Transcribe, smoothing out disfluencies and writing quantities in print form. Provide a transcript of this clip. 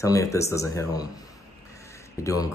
Tell me if this doesn't hit home. You're doing